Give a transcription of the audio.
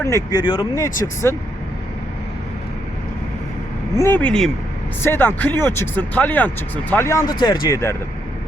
Örnek veriyorum, ne çıksın? Ne bileyim, sedan Clio çıksın, Taliant çıksın. Taliant'ı tercih ederdim.